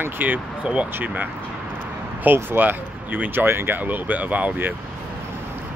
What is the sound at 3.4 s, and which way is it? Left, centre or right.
Speech, right.